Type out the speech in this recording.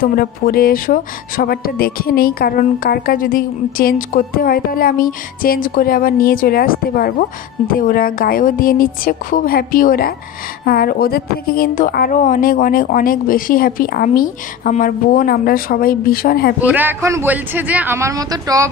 তোমরা পরে এসো, সবারটা দেখে নেই, কারণ কার কার যদি চেঞ্জ করতে হয় তাহলে আমি চেঞ্জ করে আবার নিয়ে চলে আসতে পারবো। দিয়ে ওরা গায়েও দিয়ে নিচ্ছে, খুব হ্যাপি ওরা। আর ওদের থেকে কিন্তু আরও অনেক অনেক অনেক বেশি হ্যাপি আমি, আমার বোন, আমরা সবাই ভীষণ হ্যাপি। ওরা এখন বলছে যে আমার মতো টপ।